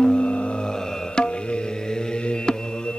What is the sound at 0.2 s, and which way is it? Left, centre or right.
Music, left.